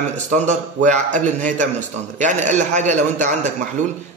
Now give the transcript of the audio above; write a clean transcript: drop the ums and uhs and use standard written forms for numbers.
Standard، وقبل النهاية تعمل standard. يعني أقل حاجة لو انت عندك محلول.